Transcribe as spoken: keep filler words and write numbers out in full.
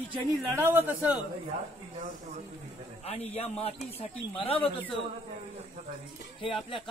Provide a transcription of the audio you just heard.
ज्यांनी लढावं कसं आणि या मातीसाठी मरावं कसं हे आपल्या.